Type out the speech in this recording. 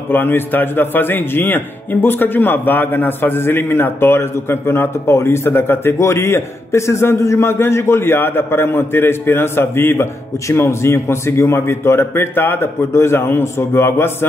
Lá no estádio da Fazendinha, em busca de uma vaga nas fases eliminatórias do Campeonato Paulista da categoria, precisando de uma grande goleada para manter a esperança viva. O Timãozinho conseguiu uma vitória apertada por 2-1 sobre o Água.